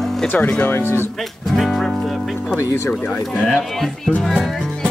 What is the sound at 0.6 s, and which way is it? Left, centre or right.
Speech, left.